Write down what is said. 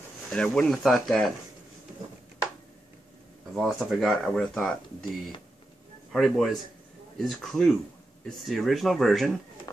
And I wouldn't have thought that, of all the stuff I got, I would have thought the Hardy Boys is Clue. It's the original version.